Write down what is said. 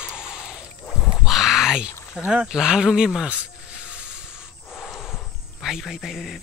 ভাই, হ্যাঁ, লাল রঙের মাছ। ভাই ভাই ভাই ভাই।